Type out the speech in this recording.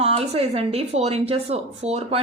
Small size అండి, 4 inches, 4.